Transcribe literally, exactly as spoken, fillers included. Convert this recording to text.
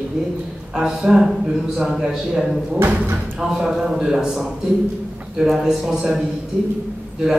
Afin de nous engager à nouveau en faveur de la santé, de la responsabilité, de la